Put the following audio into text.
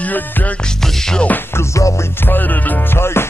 A gangster show, 'cause I'll be tighter than tight.